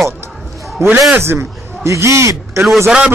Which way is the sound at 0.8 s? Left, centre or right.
Right.